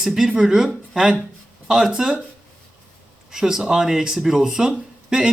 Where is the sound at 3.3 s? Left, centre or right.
Centre.